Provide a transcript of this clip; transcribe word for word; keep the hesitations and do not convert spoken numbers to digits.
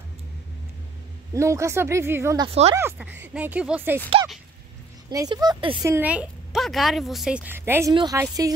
Nunca sobrevivam da floresta, nem que vocês querem. Nem se, se nem pagarem vocês dez mil reais, vocês